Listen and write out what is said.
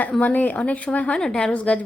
মানে অনেক সময় হয় না ঢ্যাঁড়স গাছ।